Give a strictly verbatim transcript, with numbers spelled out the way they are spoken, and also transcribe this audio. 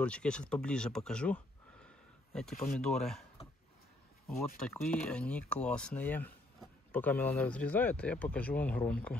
Я сейчас поближе покажу эти помидоры. Вот такие они классные. Пока Милана разрезает, я покажу вам гронку.